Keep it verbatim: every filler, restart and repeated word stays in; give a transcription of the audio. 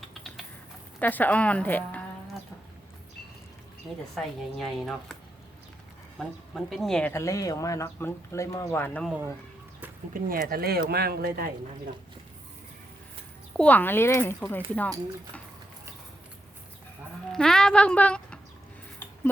แต่สะออนแท้ มีแต่ไส้ใหญ่ๆเนาะ มันมันเป็นแหย่ทะเลออกมาเนาะ มันเลยมาหวานน้ำโม มันเป็นแหย่ทะเลออกมามันเลยได้นะพี่น้อง กว้างอะไรเลยนี่พ่อแม่พี่น้อง นะเบิ่งเบิ่ง